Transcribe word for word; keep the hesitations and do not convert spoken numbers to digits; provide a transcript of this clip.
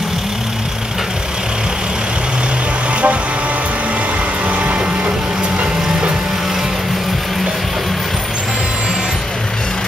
(no speech)